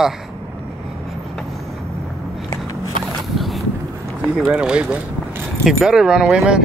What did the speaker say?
See, he ran away, bro. He better run away, man.